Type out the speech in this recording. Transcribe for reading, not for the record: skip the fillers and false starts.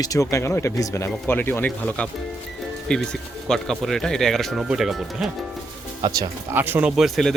বৃষ্টি হোক না কেন এটা ভিজবে না এবং কোয়ালিটি অনেক ভালো কাপ, পিভিসি কট কাপড়ের এটা 1190 টাকা পড়বে। হ্যাঁ, আচ্ছা, 890-এর ছেলেদের।